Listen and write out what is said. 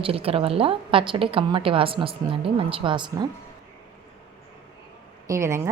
జీలకర్ర వల్ల పచ్చడి కమ్మటి వాసన వస్తుందండి, మంచి వాసన. ఈ విధంగా.